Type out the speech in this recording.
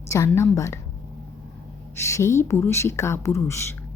4 number, সেই পুরুষই কাপুরুষ।